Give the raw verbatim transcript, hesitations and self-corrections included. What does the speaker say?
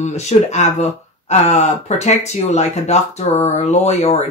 should have uh, protect you, like a doctor or a lawyer.